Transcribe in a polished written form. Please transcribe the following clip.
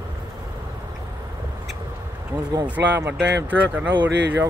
One's gonna fly my damn truck. I know it is. Y'all.